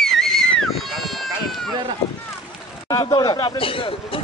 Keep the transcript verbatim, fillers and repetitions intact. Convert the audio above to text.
சுத்த விடு.